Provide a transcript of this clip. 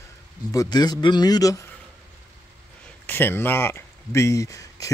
But this Bermuda cannot be